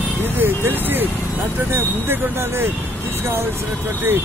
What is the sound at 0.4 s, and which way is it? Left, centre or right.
Speech, right.